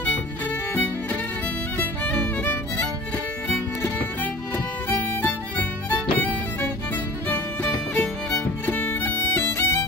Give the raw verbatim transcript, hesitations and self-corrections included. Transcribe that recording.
(no speech)